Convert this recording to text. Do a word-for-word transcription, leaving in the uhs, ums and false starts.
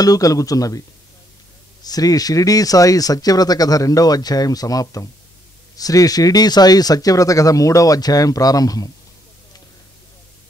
కలుగుతున్నవి. శ్రీ షిరిడీ సాయి సత్యవ్రత కథ రెండవ అధ్యాయం సమాప్తం. శ్రీ షిరిడీ సాయి సత్యవ్రత కథ మూడవ అధ్యాయం ప్రారంభము.